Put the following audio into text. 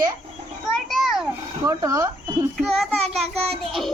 Coat.